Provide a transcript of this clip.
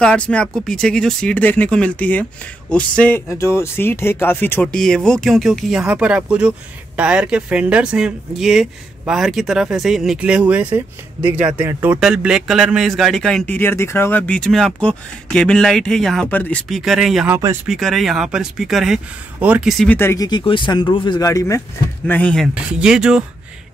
Cars में आपको पीछे की जो सीट देखने को मिलती है उससे जो सीट है काफ़ी छोटी है। वो क्यों? क्योंकि यहाँ पर आपको जो टायर के फेंडर्स हैं ये बाहर की तरफ ऐसे ही निकले हुए से दिख जाते हैं। Total black colour में इस गाड़ी का इंटीरियर दिख रहा होगा। बीच में आपको केबिन लाइट है, यहाँ पर स्पीकर है, यहाँ पर स्पीकर है, यहाँ पर स्पीकर है और किसी भी तरीके की कोई सनरूफ इस गाड़ी में नहीं है। ये जो